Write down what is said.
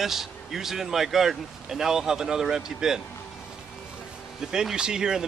This, use it in my garden, and now I'll have another empty bin. The bin you see here in the